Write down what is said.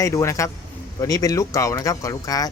ให้ดูนะครับ ตัวนี้เป็นลูกเก่านะครับของลูกค้า